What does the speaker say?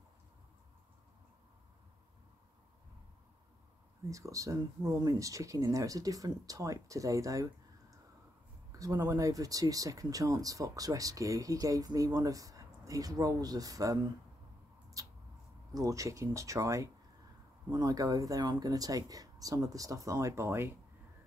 He's got some raw minced chicken in there. It's a different type today though, because when I went over to Second Chance Fox Rescue, he gave me one of his rolls of raw chicken to try. When I go over there, I'm going to take some of the stuff that I buy.